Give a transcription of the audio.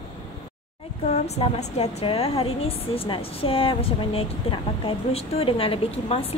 Assalamualaikum, selamat sejahtera. Hari ni sis nak share macam mana kita nak pakai brush tu dengan lebih kemas.